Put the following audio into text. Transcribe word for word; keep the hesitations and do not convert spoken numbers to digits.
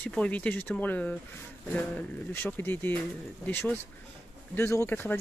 Pour éviter justement le, le, le choc des, des, des choses. deux euros quatre-vingt-dix.